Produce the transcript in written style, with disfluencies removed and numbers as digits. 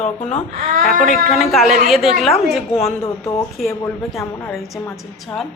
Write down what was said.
তখনও এখন একটুখানি গালে দিয়ে দেখলাম যে গন্ধ, তো ও খেয়ে বলবে কেমন। আর এই যে মাছের ঝাল।